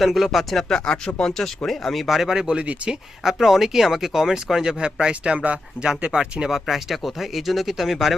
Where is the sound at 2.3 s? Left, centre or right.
Centre.